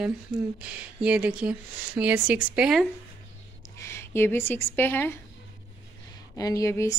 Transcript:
ये देखिए, ये 6 पे है, ये भी 6 पे है एंड ये भी।